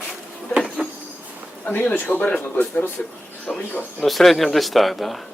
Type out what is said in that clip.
Ангеліночка, обережно, дось, не розсип. Добренько. Ну, в середньому десь так, да.